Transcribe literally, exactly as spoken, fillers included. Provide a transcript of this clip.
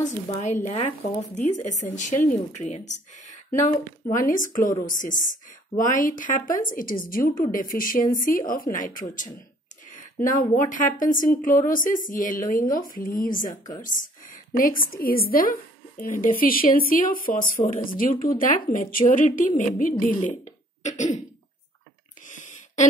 By lack of these essential nutrients. Now, one is chlorosis. Why it happens? It is due to deficiency of nitrogen. Now, what happens in chlorosis? Yellowing of leaves occurs. Next is the deficiency of phosphorus. Due to that, maturity may be delayed. And